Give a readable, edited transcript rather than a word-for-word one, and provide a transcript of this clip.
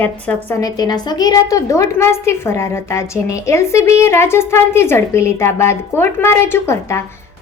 શખ્સ અને તેના સગીરા તો 1.5 માસથી ફરાર હતા, જેને એલસીબીએ રાજસ્થાનથી ઝડપી લીધા બાદ કોર્ટમાં રજૂ કરતા.